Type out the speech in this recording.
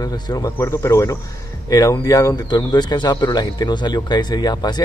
festivo, no me acuerdo, pero bueno, era un día donde todo el mundo descansaba, pero la gente no salió ese día a pasear.